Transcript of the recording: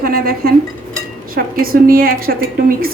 এখানে দেখেন সব কিছু নিয়ে একসাথে একটু মিক্স।